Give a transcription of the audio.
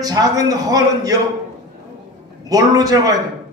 작은 허는요, 뭘로 잡아야 돼?